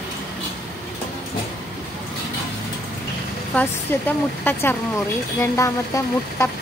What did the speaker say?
ഫസ്റ്റത്തെ മുട്ട ചർമുറി, രണ്ടാമത്തെ മുട്ട.